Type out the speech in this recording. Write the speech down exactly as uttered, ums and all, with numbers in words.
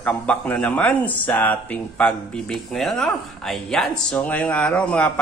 Come back na naman sa ating pagbibake ngayon, no? Ayan, so ngayong araw mga